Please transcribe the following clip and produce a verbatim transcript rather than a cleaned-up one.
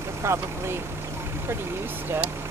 They're probably pretty used to.